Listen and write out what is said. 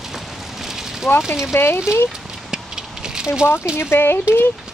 Walking your baby? Hey, walking your baby?